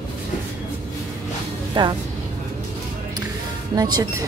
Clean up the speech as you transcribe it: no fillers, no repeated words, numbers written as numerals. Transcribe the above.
Так, значит,